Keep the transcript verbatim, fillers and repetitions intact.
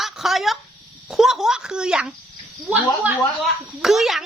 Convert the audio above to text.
คอยกขั้วหัวคืออย่าง บัวบัว คืออย่าง